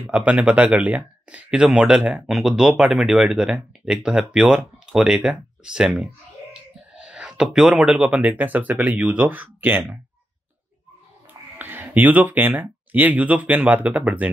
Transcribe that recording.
अपन ने पता कर लिया कि जो मॉडल है उनको दो पार्ट में डिवाइड करें, एक तो है प्योर और एक है सेमी। तो प्योर मॉडल को अपन देखते हैं सबसे पहले use of can. Use of can है, ये use of can बात करता है प्रेजेंट।